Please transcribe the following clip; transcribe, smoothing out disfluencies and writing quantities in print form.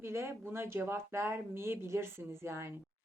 Bile buna cevap vermeyebilirsiniz yani.